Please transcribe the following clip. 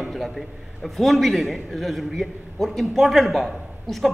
हम चलाते हैं, फ़ोन भी ले लें, ज़रूरी है। और इम्पॉर्टेंट बात, उसका।